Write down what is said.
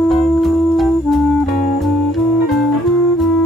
(no speech)